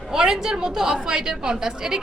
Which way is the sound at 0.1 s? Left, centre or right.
Centre.